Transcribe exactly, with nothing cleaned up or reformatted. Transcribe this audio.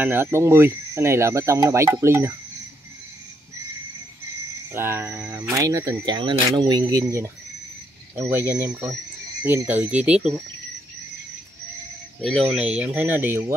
en ét bốn mươi, cái này là bê tông nó bảy mươi ly nè. Là máy nó tình trạng nó nó nguyên zin vậy nè. Em quay cho anh em coi, zin từ chi tiết luôn. Bị lô này em thấy nó đều quá.